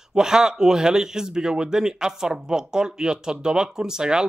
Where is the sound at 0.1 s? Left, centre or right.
Centre.